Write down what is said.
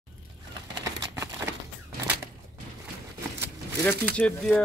এটা পিছের দিয়ে।